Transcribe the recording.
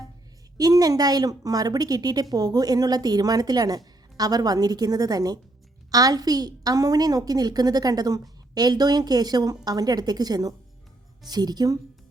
ഇന്നെന്തായാലും മറുപടി കിട്ടിയിട്ടേ പോകൂ എന്നുള്ള തീരുമാനത്തിലാണ് അവർ വന്നിരിക്കുന്നത് തന്നെ. ആൽഫി അമ്മുവിനെ നോക്കി നിൽക്കുന്നത് കണ്ടതും എൽദോയും കേശവും അവന്റെ അടുത്തേക്ക് ചെന്നു. ശരിക്കും?